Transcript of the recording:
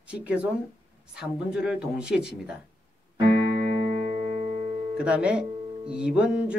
집게손 3분 줄을 동시에 칩니다. 그 다음에 2번 줄.